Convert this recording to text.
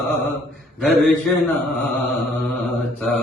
दर्शनाचा.